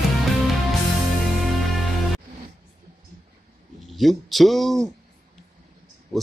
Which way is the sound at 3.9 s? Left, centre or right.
Centre.